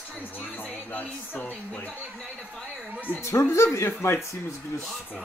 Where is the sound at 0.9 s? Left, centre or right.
Left.